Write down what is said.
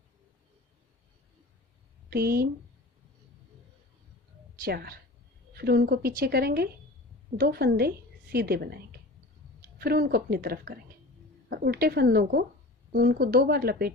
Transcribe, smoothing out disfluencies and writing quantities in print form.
3, 4। फिर उनको पीछे करेंगे, 2 फंदे सीधे बनाएंगे, फिर उनको अपनी तरफ करेंगे और उल्टे फंदों को ऊन को 2 बार लपेट।